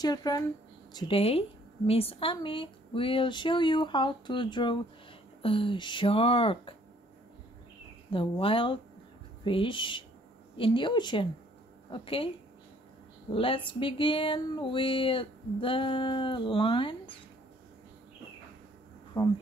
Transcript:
Children, today Miss Ami will show you how to draw a shark, the wild fish in the ocean. Okay, let's begin with the lines from